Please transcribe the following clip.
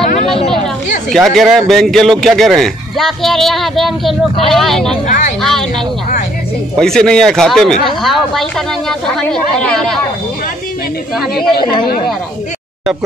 क्या कह रहे हैं बैंक के लोग, क्या कह रहे हैं? क्या कह रहे हैं बैंक के लोग, आए नहीं, आए नहीं। पैसे नहीं आए खाते में? हाँ, पैसा नहीं आए तो हमें आ रहा है, तो हमें पैसा नहीं दे रहा है। आपका।